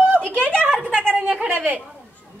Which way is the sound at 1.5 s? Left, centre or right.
Right.